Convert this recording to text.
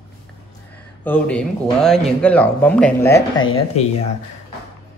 Ưu điểm của những cái loại bóng đèn led này thì.